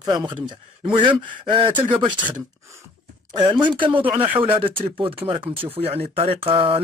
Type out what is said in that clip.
فاهم خدمتها. المهم تلقى باش تخدم. المهم كان موضوعنا حول هذا ال tripod كما راكم تشوفوا، يعني الطريقة.